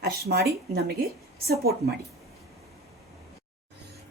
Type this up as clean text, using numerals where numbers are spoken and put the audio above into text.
ಅಷ್ಟು ಮಾಡಿ ನಮಗೆ ಸಪೋರ್ಟ್ ಮಾಡಿ.